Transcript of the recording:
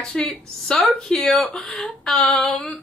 Actually so cute.